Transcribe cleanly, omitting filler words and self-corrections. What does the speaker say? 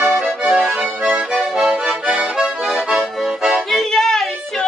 Я еще.